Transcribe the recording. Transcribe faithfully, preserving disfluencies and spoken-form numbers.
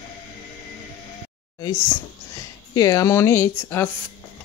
Guys, yeah, I'm on it. I've